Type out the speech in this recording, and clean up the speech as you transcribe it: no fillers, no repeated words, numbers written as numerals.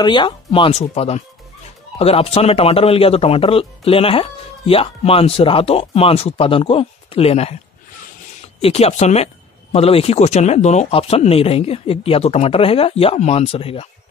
या मांस उत्पादन। अगर ऑप्शन में टमाटर मिल गया तो टमाटर लेना है, या मांस रहा तो मांस उत्पादन को लेना है। एक ही ऑप्शन में, मतलब एक ही क्वेश्चन में दोनों ऑप्शन नहीं रहेंगे, एक या तो टमाटर रहेगा या मांस रहेगा।